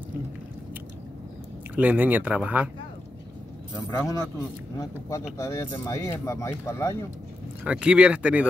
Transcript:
Le enseña a trabajar. Sembras una de tus 4 tareas de maíz, maíz para el año. Aquí hubieras tenido.